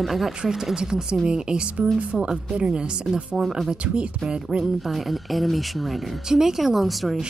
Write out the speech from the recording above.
I got tricked into consuming a spoonful of bitterness in the form of a tweet thread written by an animation writer. To make a long story